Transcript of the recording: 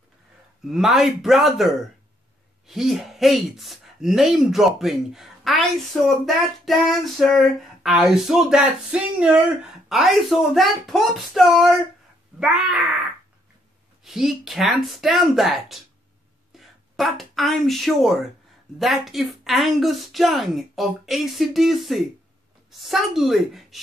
My brother, he hates name dropping. I saw that dancer, I saw that singer, I saw that pop star. Bah! He can't stand that. But I'm sure that if Angus Young of AC/DC suddenly